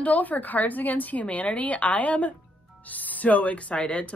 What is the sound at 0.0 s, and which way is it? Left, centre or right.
A woman's voice, left.